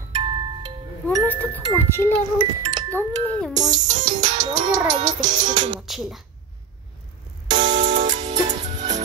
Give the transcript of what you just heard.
No, no está tu mochila, Ruth. ¿Dónde demonios? ¿Dónde rayos dejaste tu mochila?